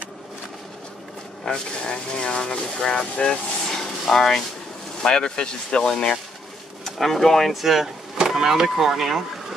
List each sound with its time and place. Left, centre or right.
1.4 s speech: centre
6.8 s speech: centre
7.5 s speech: centre